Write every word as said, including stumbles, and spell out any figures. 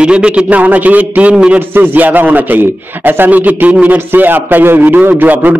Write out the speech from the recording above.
Video भी कितना होना चाहिए, तीन मिनट से ज्यादा होना चाहिए। ऐसा नहीं कि तीन मिनट से आपका जो वीडियो जो अपलोड।